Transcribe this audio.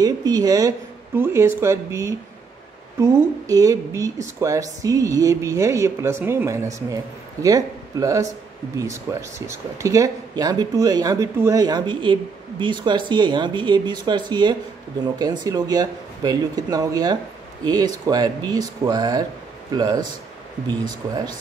ये भी है 2a square b, 2ab square c, ये भी है, ये प्लस में माइनस में है, ठीक है, plus b square c square, ठीक है। यहाँ भी 2 है, यहाँ भी 2 है, यहाँ भी A B square सी है, यहाँ भी A B square सी है, तो दोनों कैंसिल हो गया। वैल्यू कितना हो गया, a square b square plus b square।